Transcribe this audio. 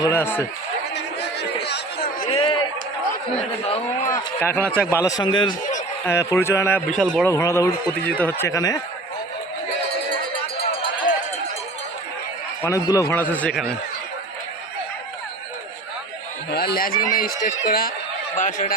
ঘোড়া আছে। কারখানা চাক বালক সংঘের পরিচালনায় বিশাল বড় ঘোড়া দৌড় প্রতিযোগিতা হচ্ছে এখানে। অনেকগুলো ঘোড়া এসেছে এখানে। ঘোড়ার ল্যাজগুলো স্ট্রেট করা 1200 টাকা।